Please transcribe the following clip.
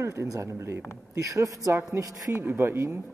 In seinem Leben. Die Schrift sagt nicht viel über ihn.